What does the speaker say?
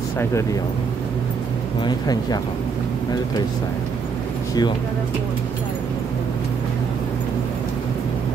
塞得了，我来看一下哈，那就可以塞，希望。